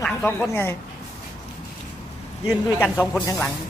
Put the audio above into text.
หลังสองคนไง ยืนด้วยกันสองคนข้างหลัง